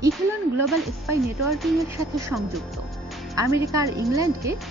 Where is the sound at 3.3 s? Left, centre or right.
Centre.